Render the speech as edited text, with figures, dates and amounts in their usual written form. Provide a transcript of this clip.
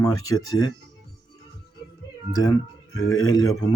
Marketi'den el yapımı.